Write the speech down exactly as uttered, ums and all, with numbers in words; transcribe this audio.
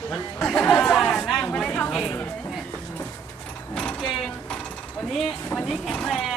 นั่งไม่ได้เก่ง เก่ง วันนี้วันนี้แข็งแรง